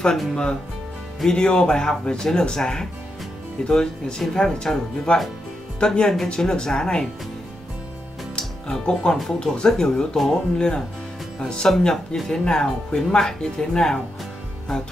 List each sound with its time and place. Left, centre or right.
0.3 s speech: centre
8.4 s speech: centre